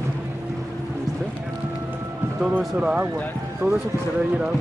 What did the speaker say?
¿Viste? Y todo eso era agua. Todo eso que se ve ahí era agua.